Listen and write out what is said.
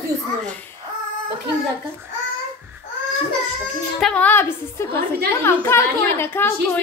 Diyorsun ona. Bakayım bir dakika. Kimmiş? Bakayım ya. Tamam abisi sıkmasın. Tamam Harbiden iyi, Derya, kalk oyna, kalk bir şey oyna.